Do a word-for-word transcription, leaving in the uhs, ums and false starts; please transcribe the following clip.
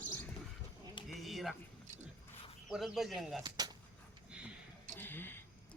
परत बजरंगास.